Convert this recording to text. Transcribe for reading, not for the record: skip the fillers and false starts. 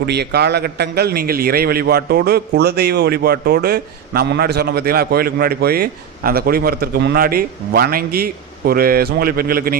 கூடிய காலகட்டங்கள். நீங்கள் இறை வழிபாட்டோடு, குலதெய்வ வழிபாட்டோடு, நான் முன்னாடி சொன்ன பார்த்தீங்கன்னா கோயிலுக்கு முன்னாடி போய் அந்த கொடிமரத்திற்கு முன்னாடி வணங்கி ஒரு சுமங்கலி பெண்களுக்கு.